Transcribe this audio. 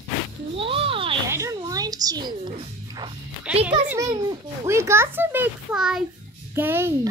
Why? I don't want to. Because we got to make 5 games.